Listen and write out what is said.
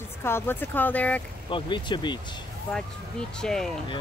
It's called, what's it called, Eric? Bokvica Beach. Bokvica.